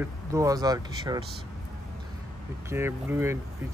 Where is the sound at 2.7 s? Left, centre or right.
Centre.